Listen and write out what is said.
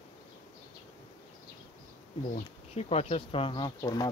Bun. Și cu acesta am format.